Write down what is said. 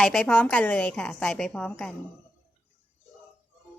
ไปพร้อมกันเลยค่ะ ใส่ไปพร้อมกัน